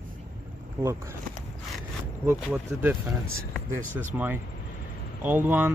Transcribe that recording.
Look what the difference. This is my old one.